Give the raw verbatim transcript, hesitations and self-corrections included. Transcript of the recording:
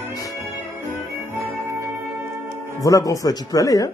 Voilà, grand frère, tu peux aller, hein?